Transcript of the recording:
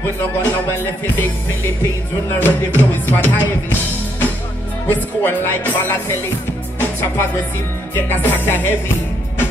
We no gonna well if you big Philippines, we not ready for we spot heavy. We score like Balotelli, chop aggressive, get that stack heavy.